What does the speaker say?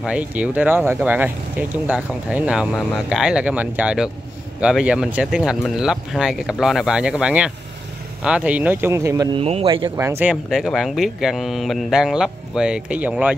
Phải chịu tới đó thôi các bạn ơi, chứ chúng ta không thể nào mà cãi là cái mệnh trời được. Rồi bây giờ mình sẽ tiến hành mình lắp hai cái cặp loa này vào nha các bạn nha. Thì nói chung thì mình muốn quay cho các bạn xem để các bạn biết rằng mình đang lắp về cái dòng loa.